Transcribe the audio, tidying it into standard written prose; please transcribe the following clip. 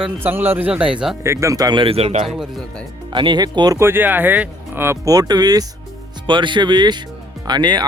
चांगला रिझल्ट आहे याचा. एकदम चांगला रिझल्ट आहे. चांगला रिझल्ट आहे. आणि हे कोरको जे आहे, पोटविष, स्पर्शविष आणि.